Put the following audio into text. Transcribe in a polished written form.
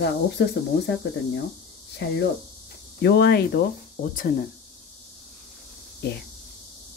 없어서 못 샀거든요. 샬롯 요 아이도 5,000원. 예.